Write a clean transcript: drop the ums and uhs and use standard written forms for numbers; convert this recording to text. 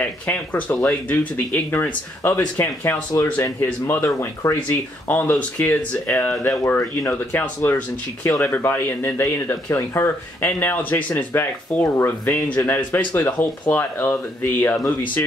Camp Crystal Lake due to the ignorance of his camp counselors, and his mother went crazy on those kids that were, you know, the counselors, and she killed everybody, and then they ended up killing her, and now Jason is back for revenge, and that is basically the whole plot of the movie series.